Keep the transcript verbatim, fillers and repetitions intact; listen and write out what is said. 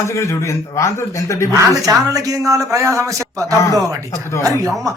చూడు ఎంత వాంతో ఎంత డిబేట్. వాళ్ళ ఛానల్కి ఏం కావాలి? ప్రజా సమస్య తప్పుదో పట్టించాలి. తప్పుదోవ. అరే అమ్మ.